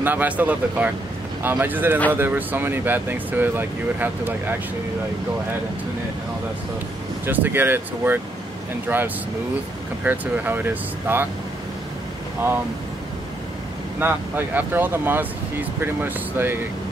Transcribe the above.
Nah, but I still love the car. I just didn't know there were so many bad things to it. Like you would have to like actually like go ahead and tune it and all that stuff just to get it to work and drive smooth compared to how it is stock. Nah, like after all the mods, he's pretty much like